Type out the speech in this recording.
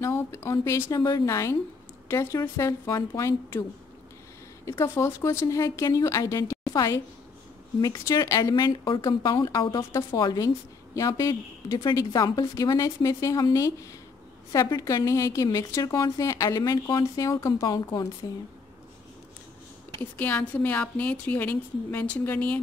Now on page number 9, test yourself 1.2। इसका first question है, can you identify mixture, element और compound out of the followings. यहाँ पे different examples given है, इसमें से हमने सेपरेट करने हैं कि मिक्सचर कौन से हैं, एलिमेंट कौन से हैं और कंपाउंड कौन से हैं। इसके आंसर में आपने 3 हेडिंग्स मेंशन करनी है।